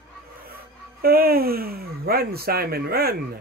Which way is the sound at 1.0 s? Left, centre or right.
Right.